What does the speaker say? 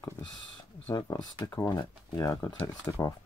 Got this, has that got a sticker on it? Yeah, I've got to take the sticker off.